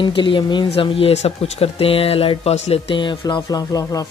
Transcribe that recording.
के लिए मीन्स हम ये सब कुछ करते हैं, एलाइट पास लेते हैं, फलां फलां फलां फलां।